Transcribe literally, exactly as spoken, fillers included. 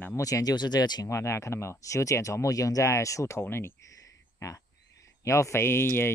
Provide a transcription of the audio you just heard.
那目前就是这个情况，大家看到没有？修剪全部扔在树头那里啊，要肥也。